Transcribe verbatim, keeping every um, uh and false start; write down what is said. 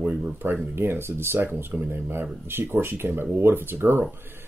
We were pregnant again. I said, the second one's gonna be named Maverick. And she, of course, she came back, well, what if it's a girl?